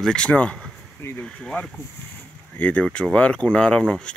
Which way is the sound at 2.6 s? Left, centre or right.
Centre.